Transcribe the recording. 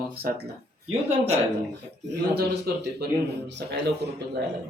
मग 7ला. येऊन जाऊन करायचं मग. येऊन जाऊनच करतोय, पण सकाळी लवकर उठून जायला लागतं.